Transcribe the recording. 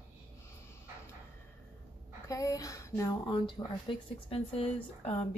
Okay, now on to our fixed expenses.